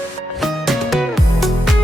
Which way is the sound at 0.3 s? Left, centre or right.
Centre.